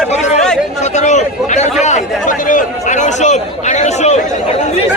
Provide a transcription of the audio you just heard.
17, 17, 1800, 1800।